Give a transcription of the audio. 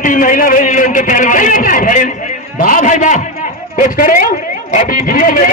3 महीना भइल लोग के पहलवानी भइल। वाह भाई वाह, कुछ करो। अभी।